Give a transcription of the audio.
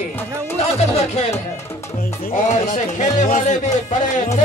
ताकतवर खेल है और इसे खेलने वाले भी बड़े।